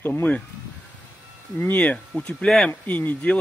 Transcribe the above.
Что мы не утепляем и не делаем.